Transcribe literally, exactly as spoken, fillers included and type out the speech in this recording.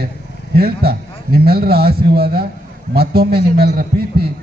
ಹೇಳ್ತಾ, ನಿಮ್ಮೆಲ್ಲರ ಆಶೀರ್ವಾದ, ಮತ್ತೊಮ್ಮೆ ನಿಮ್ಮೆಲ್ಲರ ಪ್ರೀತಿ.